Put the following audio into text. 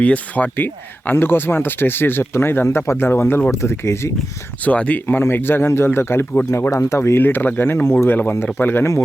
BS 40. అందుకోసం అంత stress చేసి చెప్తున్నా. ఇదంతా 1400 పడుతుంది కేజీ. సో అది మనం హెగ్జాగంజోల్తో కలిపి కొట్టినా కూడా అంతా 1000 లీటర్లకు కానీ 3100 రూపాయలు కానీ.